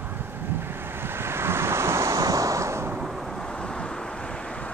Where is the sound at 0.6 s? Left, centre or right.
Right.